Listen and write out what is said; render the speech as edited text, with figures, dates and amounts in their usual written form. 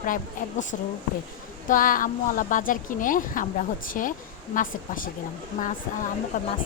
প্রায় এক বছরের উপরে। তো আম্মুওয়ালা বাজার কিনে আমরা হচ্ছে মাছের পাশে গেলাম। মাছ আম্মুকে মাছ।